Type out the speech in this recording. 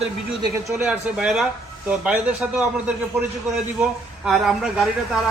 Video দেখে চলে আসছে ভাইরা, তো ভাইদের সাথেও আপনাদেরকে পরিচয় করে দিব। আর আমরা গাড়িটা তার